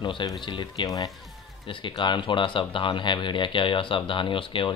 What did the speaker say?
उसे विचलित क्यों है, जिसके कारण थोड़ा सावधान है भेड़िया। क्या यह सावधानी उसके और।